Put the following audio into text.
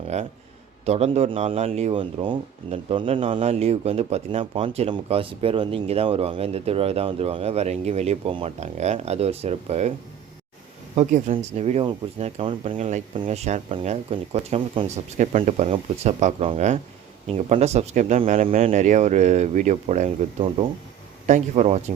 தொடர்ந்து ஒரு 4 நாள் லீவ் வந்துடும். இந்த தொடர்ந்து 4 நாள் லீவுக்கு வந்து பார்த்திங்கன்னா பாண்டிச்சேரியில் முக்கால்வாசி பேர் வந்து இங்கே தான் வருவாங்க. இந்த திருவிழாவுக்கு தான் வந்துடுவாங்க. வேறு எங்கேயும் வெளியே போக மாட்டாங்க. அது ஒரு சிறப்பு. ஓகே ஃப்ரெண்ட்ஸ், இந்த வீடியோ உங்களுக்கு பிடிச்சிருந்தா கமெண்ட் பண்ணுங்கள், லைக் பண்ணுங்கள், ஷேர் பண்ணுங்கள். கொஞ்சம் கோச்சிக்காமல் கொஞ்சம் சப்ஸ்கிரைப் பண்ணிட்டு பாருங்கள். புதுசாக பார்க்குறவங்க நீங்கள் பண்ணுற சப்ஸ்கிரைப் தான் மேலே மேலே நிறையா ஒரு வீடியோ போட எங்களுக்கு தோன்றும். Thank you for வாட்சிங்.